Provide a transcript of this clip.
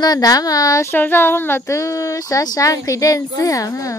Nó đã mà sau ra mà cứ sáng sáng thì đen xí hả?